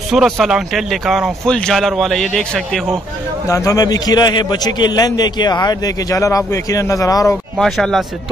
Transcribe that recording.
सूरत सा long tail दिखा रहा हूँ, फुल झालर वाला, ये देख सकते हो। दांतों में भी खीरा है, बच्चे की लेंथ देके हाइट देके झालर आपको यकीनन नजर आ रहा होगा माशाल्लाह से।